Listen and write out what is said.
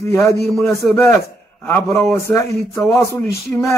هذه المناسبات عبر وسائل التواصل الاجتماعي.